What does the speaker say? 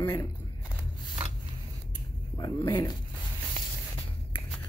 A minute. Wait a minute.